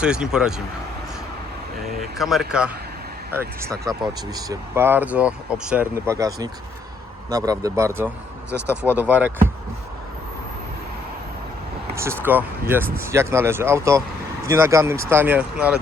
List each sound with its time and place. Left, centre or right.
0.0 s speech: centre
2.0 s speech: centre
8.0 s speech: centre
9.0 s speech: centre
11.9 s speech: centre